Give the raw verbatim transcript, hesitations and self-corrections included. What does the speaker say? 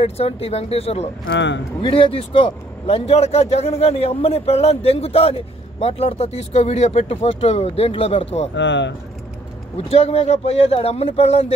Eight seven T Venkateswarlu. Video తీసుకో. లంజోడక జగన్ గా నీ అమ్మని పెళ్ళాన్ని దెంగుతా అని మాట్లాడుతా, తీసుకో వీడియో పెట్టు ఫస్ట్. దేంట్లో పెడతావా? ఉద్యోగమేగా పోయేది, ఆడి అమ్మని పెళ్ళాన్ని.